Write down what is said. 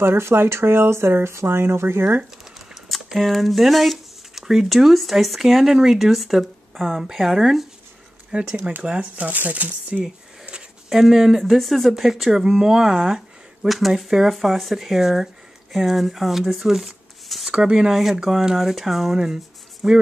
butterfly trails that are flying over here. And then I scanned and reduced the pattern. I gotta take my glasses off so I can see. And then this is a picture of moi with my Farrah Fawcett hair. And this was, Scrubby and I had gone out of town, and we were